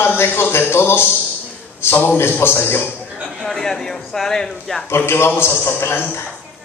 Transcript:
Más lejos de todos somos mi esposa y yo. Gloria a Dios, aleluya. Porque vamos hasta Atlanta.